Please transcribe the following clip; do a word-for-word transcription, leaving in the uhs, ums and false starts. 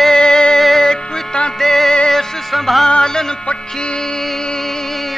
कोई तां देश संभालन पखी।